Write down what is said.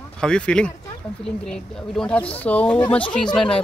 How are you feeling? I'm feeling great. We don't have so much trees right now.